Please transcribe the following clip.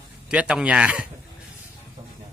Tuyết trong nhà.